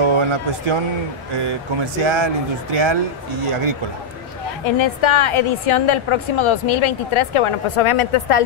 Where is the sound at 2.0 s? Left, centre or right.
Right.